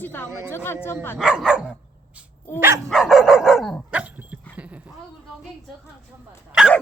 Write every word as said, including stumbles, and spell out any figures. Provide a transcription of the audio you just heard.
시다 뭐 저간 처음 봤다. 오. 아이고, 동갱이 저칸 처음 봤다.